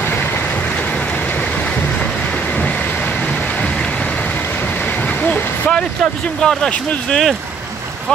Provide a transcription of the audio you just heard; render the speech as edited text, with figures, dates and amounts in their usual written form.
Bu Fərid də bizim qardaşımızdır.